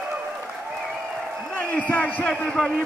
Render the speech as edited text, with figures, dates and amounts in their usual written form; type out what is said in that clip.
Many thanks, everybody.